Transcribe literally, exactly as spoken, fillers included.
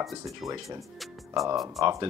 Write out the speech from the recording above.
The situation. Um, often.